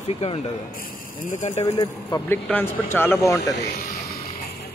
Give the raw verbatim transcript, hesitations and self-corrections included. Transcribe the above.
Traffic ఉండదు, ఎందుకంటే వీళ్ళు పబ్లిక్ ట్రాన్స్పోర్ట్ చాలా బాగుంటుంది.